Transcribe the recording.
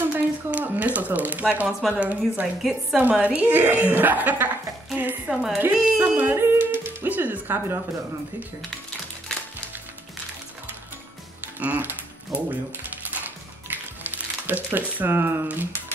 Some things called mistletoe. Like on SpongeBob, he's like, get some of these and some of these. Get some of these. We should just copy it off of the picture. Oh well. Let's put some.